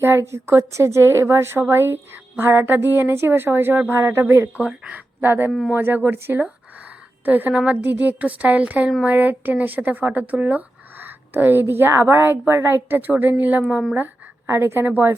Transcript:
আর কি করছে যে এবার সবাই ভাড়াটা দিয়ে এনেছি, এবার সবাই সবার ভাড়াটা বের কর, দাদা মজা করছিল। তো এখানে আমার দিদি একটু স্টাইল টাইল মেরে ট্রেনের সাথে ফটো তুললো। তো এইদিকে আবার একবার রাইডটা চড়ে নিলাম আমরা। আর এখানে বয়।